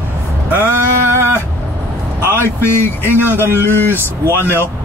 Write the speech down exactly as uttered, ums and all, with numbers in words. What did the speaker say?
Uh, I think England are gonna lose one nil.